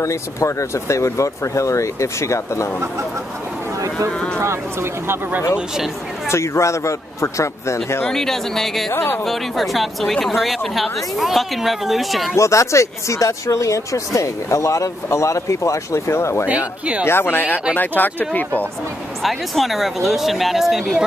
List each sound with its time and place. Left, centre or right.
0.0 s speech: left
6.2 s speech: left
8.1 s speech: centre
8.9 s speech: left
9.2 s speech: centre
12.4 s speech: left
16.4 s speech: centre
17.0 s speech: left
19.2 s speech: centre